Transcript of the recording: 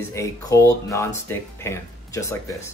Is a cold non-stick pan, just like this.